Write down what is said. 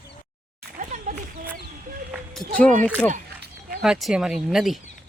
તો જો મિત્રો, આ છે અમારી નદી.